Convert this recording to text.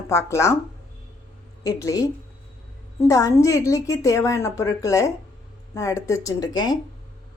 பார்க்கலாம். இட்லி, இந்த 5 இட்லிக்கு தேவையான பொருட்களை நான் எடுத்து வச்சுட்டுருக்கேன்.